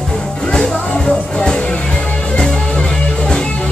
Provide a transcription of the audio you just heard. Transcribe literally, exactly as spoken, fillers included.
Believe I dust by.